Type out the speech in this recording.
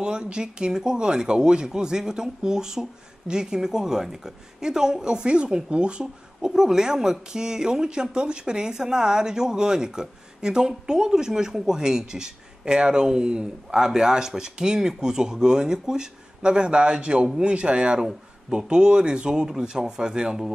De química orgânica. Hoje, inclusive, eu tenho um curso de química orgânica. Então, eu fiz o concurso. O problema é que eu não tinha tanta experiência na área de orgânica. Então, todos os meus concorrentes eram, abre aspas, químicos orgânicos. Na verdade, alguns já eram doutores, outros estavam fazendo